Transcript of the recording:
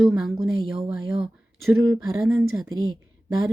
주 만군의 여호와여, 주를 바라는 자들이 나를